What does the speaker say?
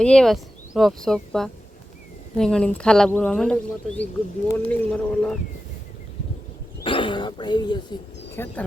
એ બસ રોપ સોંપવા, રીંગણી ખાલા બુરવા માંડે. માતાજી, ગુડ મોર્નિંગ મારા વાલા. આપણે આવી ગયા છીએ ખેતર.